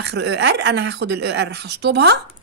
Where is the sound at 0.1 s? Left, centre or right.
Right.